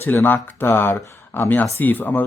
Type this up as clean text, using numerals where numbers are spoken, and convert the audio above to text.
ছিলেন আক্তার, আমি আসিফ, আমার।